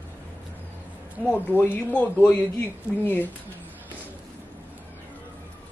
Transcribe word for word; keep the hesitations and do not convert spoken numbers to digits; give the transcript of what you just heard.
Modu oyi, ime odu oyi gị kpunye.